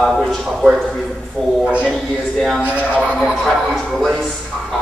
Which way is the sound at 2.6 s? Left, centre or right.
Centre.